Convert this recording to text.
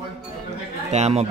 Te amo.